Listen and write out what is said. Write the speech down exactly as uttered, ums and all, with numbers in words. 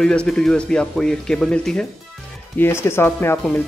U S B to U S B आपको ये cable मिलती है। ये इसके साथ में आपको मिलती।